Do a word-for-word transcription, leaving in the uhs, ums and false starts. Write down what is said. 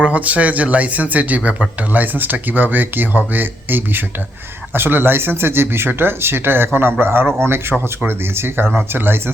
হচ্ছে যে লাইসেন্সের যে ব্যাপারটা, লাইসেন্সটা কিভাবে কি হবে এই বিষয়টা। আসলে লাইসেন্সের যে বিষয়টা সেটা এখন আমরা আরও অনেক সহজ করে দিয়েছি। কারণ হচ্ছে লাইসেন্স।